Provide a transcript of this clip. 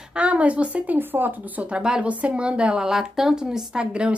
Ah, mas você tem foto do seu trabalho? Você manda ela lá, tanto no Instagram.